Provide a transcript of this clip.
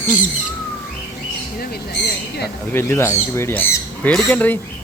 അത് വലുതാ, എനിക്ക് പേടിയാ. പേടിക്കണ്ടേ.